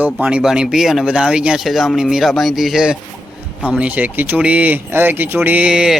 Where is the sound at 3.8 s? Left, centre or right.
Centre.